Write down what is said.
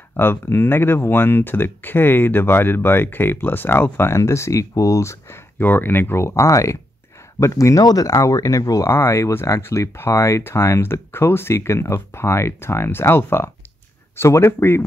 of negative 1 to the k divided by k plus alpha, and this equals your integral I. But we know that our integral I was actually pi times the cosecant of pi times alpha. So what if we